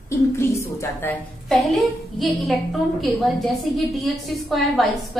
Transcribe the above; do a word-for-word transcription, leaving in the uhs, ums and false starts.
Increase हो जाता है। पहले ये इलेक्ट्रॉन केवल जैसे ये D X square Y square.